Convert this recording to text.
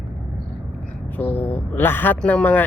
So lahat ng mga